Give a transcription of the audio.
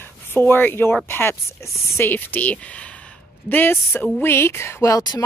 for your pet's safety. This week, well, tomorrow.